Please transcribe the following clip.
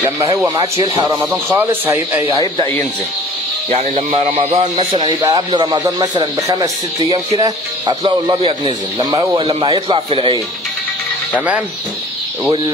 لما هو ما عادش يلحق رمضان خالص هيبدأ ينزل. يعني لما رمضان مثلا يبقى قبل رمضان مثلا ب5 6 أيام كده هتلاقوا الأبيض نزل، لما هيطلع في العيد. تمام.